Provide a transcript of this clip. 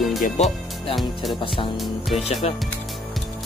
Gearbox dan cara pasang crankshaft lah.